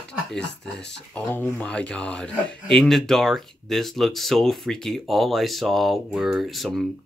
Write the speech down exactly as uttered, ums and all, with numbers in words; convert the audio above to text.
Is this? Oh my god. In the dark, this looks so freaky. All I saw were some